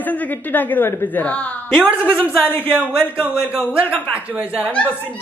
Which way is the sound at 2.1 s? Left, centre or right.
Left.